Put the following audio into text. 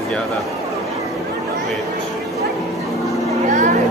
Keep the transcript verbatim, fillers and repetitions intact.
ज़्यादा वेट।